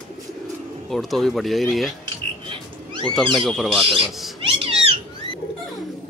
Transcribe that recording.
उड़ तो भी बढ़िया ही रही है, उतरने के ऊपर बात है बस।